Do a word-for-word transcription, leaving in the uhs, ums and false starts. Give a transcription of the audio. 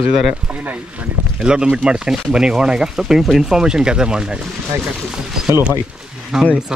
ಇದ್ದಾರೆ, ಎಲ್ಲರನ್ನು ಮೀಟ್ ಮಾಡಿಸ್ತೀನಿ. ಬನ್ನಿ ಹೋಗೋಣ ಈಗ, ಸ್ವಲ್ಪ ಇನ್ಫ ಇನ್ಫಾರ್ಮೇಷನ್ ಗ್ಯಾದರ್ ಮಾಡೋಣ. Hello, hi.